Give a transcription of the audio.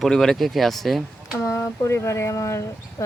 পরিবারে কে কে আছে? আমার পরিবারে আমার